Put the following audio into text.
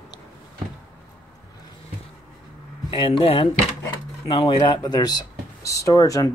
And then, not only that, but there's storage on